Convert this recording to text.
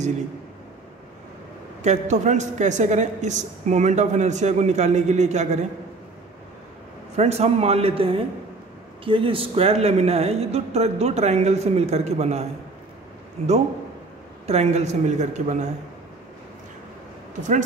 Easily. तो friends कैसे करें इस moment of inertia को निकालने के लिए क्या करें? फ्रेंड्स हम मान लेते हैं कि ये जो स्क्वायर लेमिना है ये दो ट्रायंगल से मिलकर के बना है, दो ट्रायंगल से मिलकर के बना है। तो फ्रेंड्स।